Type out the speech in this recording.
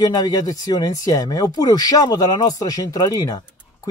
E navigazione insieme, oppure usciamo dalla nostra centralina.